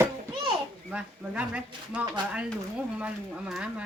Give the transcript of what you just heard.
มา มารับเลย มาว่าอันลุง มาลุงเอามา มา